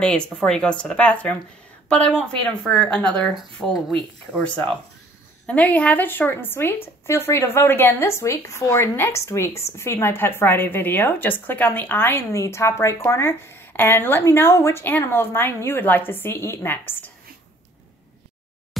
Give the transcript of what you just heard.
Days before he goes to the bathroom, but I won't feed him for another full week or so. And there you have it, short and sweet. Feel free to vote again this week for next week's Feed My Pet Friday video. Just click on the eye in the top right corner and let me know which animal of mine you would like to see eat next.